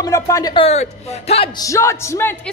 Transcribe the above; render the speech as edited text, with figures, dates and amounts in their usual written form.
Coming up on the earth. Because judgment is